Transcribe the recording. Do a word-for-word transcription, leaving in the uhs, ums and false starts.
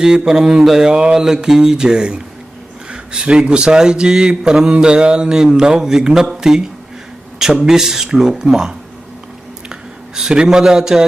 પરમ દયાલ કી જય. શ્રી ગુસાઈજી પરમ દયાલની નવ વિજ્ઞપ્તિ છવ્વીસ શ્લોકમાં શ્રીમદાચાર્ય.